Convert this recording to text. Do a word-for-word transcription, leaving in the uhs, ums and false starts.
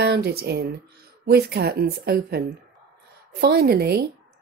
Found it in, with curtains open. Finally,